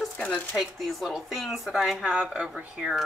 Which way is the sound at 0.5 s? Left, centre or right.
Centre.